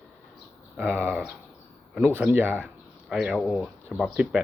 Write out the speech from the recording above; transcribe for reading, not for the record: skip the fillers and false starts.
อนุสัญญา ILO ฉบับที่